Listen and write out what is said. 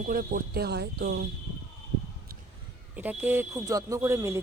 করে পড়তে হয়, তো এটাকে খুব যত্ন করে মেলে।